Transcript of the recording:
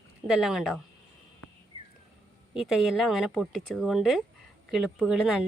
ഇതെല്ലാം കണ്ടോ, ഈ തൈയെല്ലാം അങ്ങനെ പൊട്ടിച്ചത് കൊണ്ട് കിളിപ്പുകൾ നല്ല.